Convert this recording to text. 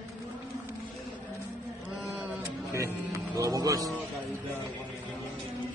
Oke, dua bungkus.